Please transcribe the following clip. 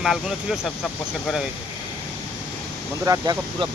মালগুলো ছিল সব সব পরিষ্কার করা হয়েছে। বন্ধুরা দেখো পুরো।